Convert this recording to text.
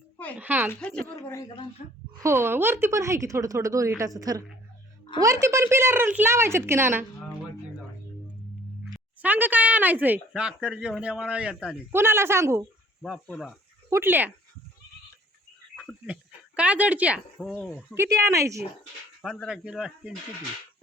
हा. ह्याच्या बरोबर आहे का बांधकाम? हो, वरती पण आहे की थोडं थोडं दोन इटाचं थर. वरती पण पिलर लावायचेत की नाना? सांग काय आणायचंय? साखर घेऊन ये मला येताना. कोणाला सांगू? बापूला. कुठल्या? काजडच्या? हो. किती आणायची? 15 किलो असतील. किती?